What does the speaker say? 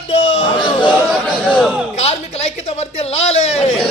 కార్మికుల ఐక్యత వర్ధిల్లాలి.